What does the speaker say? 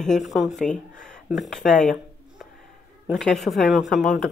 شهيتكم فيه بالكفايه. قلت لها شوفي أنا كنبغيو.